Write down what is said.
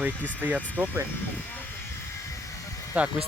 Які стоять стопи. Так, ось.